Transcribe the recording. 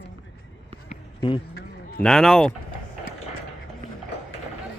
9-all.